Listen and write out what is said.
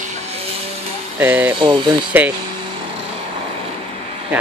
Olduğun şey.